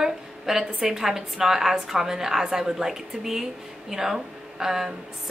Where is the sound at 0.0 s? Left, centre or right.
Centre.